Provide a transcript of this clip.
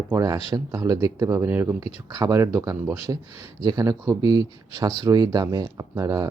পরে আসেন তাহলে দেখতে পাবেন এরকম কিছু খাবারের দোকান বসে, যেখানে খুবই সাশ্রয়ী দামে আপনারা